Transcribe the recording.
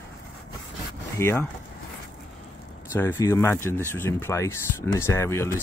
here. So if you imagine this was in place and this aerial is